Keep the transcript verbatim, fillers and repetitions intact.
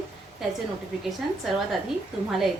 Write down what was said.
त्याचे नोटिफिकेशन सर्वात आधी तुम्हाला येतील.